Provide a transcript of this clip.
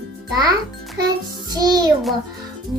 Так красиво.